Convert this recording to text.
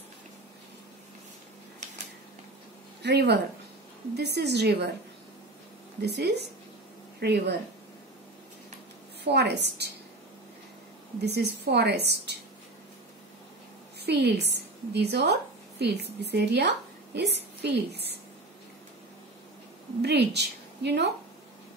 River. This is river. This is river. Forest. This is forest. Fields. These are fields. This area is fields. Bridge. You know,